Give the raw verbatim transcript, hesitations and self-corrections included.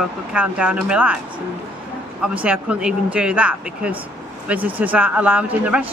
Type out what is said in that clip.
I could calm down and relax. And obviously I couldn't even do that because visitors aren't allowed in the restaurant.